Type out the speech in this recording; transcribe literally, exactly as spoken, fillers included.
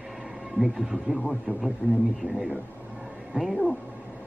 De que sus hijos se fuesen de misioneros. Pero